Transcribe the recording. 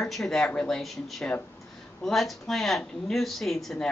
Nurture that relationship. Let's plant new seeds in that.